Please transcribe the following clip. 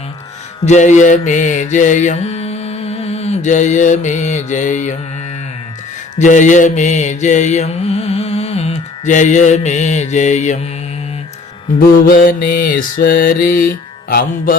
ஜெயமே ஜெயம் ஜெயமே ஜெயம் ஜெயமே ஜெயம் ஜெயமே ஜெயம். புவனேஸ்வரி அம்பா.